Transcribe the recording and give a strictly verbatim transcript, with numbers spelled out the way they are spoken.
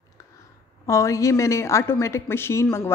और ये मैंने ऑटोमेटिक मशीन मंगवा।